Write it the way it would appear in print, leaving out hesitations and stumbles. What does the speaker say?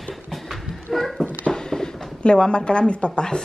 Le voy a marcar a mis papás.